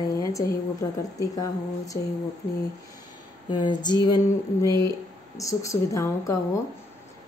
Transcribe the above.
रहे हैं, चाहे वो प्रकृति का हो, चाहे वो अपने जीवन में सुख सुविधाओं का हो।